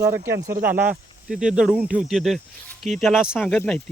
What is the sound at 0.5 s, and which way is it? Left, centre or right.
Speech, right.